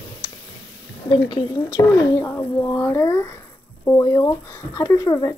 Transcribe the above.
The ingredients you need are water, oil, I prefer